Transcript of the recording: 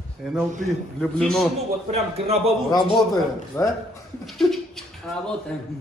НЛП влюблено. Тишину, вот прям гробовую. Работаем, да? Работаем.